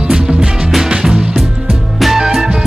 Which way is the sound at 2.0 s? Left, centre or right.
Centre.